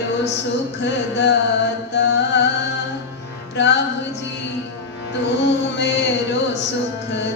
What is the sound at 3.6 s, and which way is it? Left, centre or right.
Music, left.